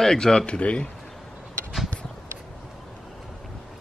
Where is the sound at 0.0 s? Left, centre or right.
Centre.